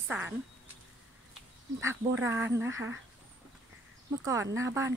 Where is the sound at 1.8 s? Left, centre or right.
Centre.